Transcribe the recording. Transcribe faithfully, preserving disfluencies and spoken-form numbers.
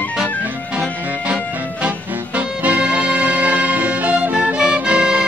(no speech)